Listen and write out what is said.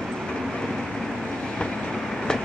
(no speech)